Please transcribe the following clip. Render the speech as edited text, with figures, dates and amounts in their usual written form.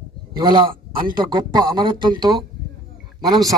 ఇవాళ అంత గొప్ప అమరత్వంతో మనం.